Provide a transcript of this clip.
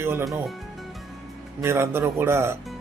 వీడియోలను మీరందరూ కూడా.